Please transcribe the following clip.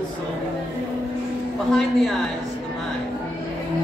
Soul. Behind the eyes, the mind.